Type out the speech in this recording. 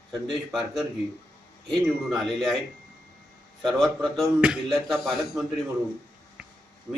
संदेश पारकरजी हे निवडून आलेले आहेत. सर्वात प्रथम जिल्ह्याचा पालकमंत्री म्हणून.